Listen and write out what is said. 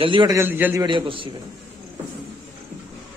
जल्दी बैठो, जल्दी जल्दी बैठिए कुर्सी पे।